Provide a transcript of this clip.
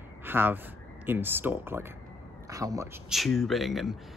have in stock, like how much tubing and